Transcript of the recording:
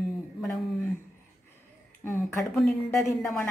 మనం కడుపు నిండా తిన్నామని.